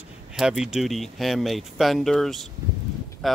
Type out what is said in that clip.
Heavy duty handmade fenders,